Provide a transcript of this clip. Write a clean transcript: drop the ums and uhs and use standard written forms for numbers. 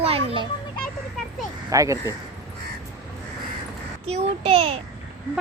आणलंय. काय करते? क्यूट आहे.